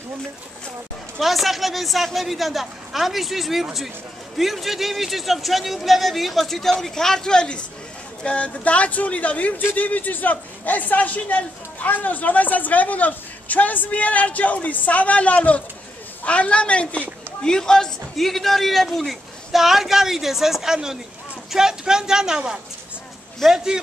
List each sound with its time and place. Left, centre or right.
1.2 s a man's voice: centre; by 17.0 s left
17.4 s a man's voice: centre